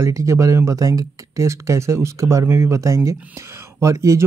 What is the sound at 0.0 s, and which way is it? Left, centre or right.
Speech, right.